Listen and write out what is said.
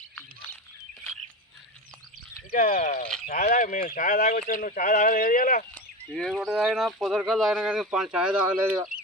ఇంకా చాయ్ తాగ, మేము చాయ్ తాగొచ్చాం, నువ్వు చాయ్ తాగలేదు ఇలా. ఏ కూడా తాగినా పొదరకాలు తాగినా కానీ చాయ్ తాగలేదు.